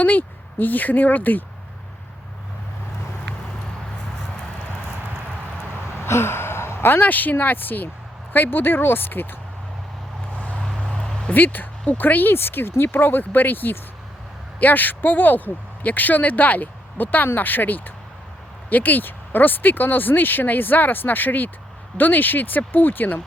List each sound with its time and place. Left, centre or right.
0.0 s speech: left
6.0 s a sound: left
8.3 s speech: left
10.6 s vehicle: centre
11.3 s speech: left